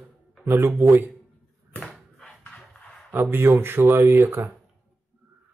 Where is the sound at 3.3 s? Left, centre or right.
Right.